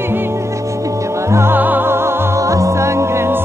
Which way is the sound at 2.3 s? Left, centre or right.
Right.